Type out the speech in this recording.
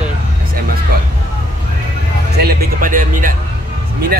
SM Mascot. Saya lebih kepada minat minat.